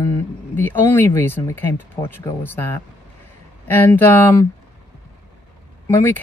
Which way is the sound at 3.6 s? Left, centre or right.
Centre.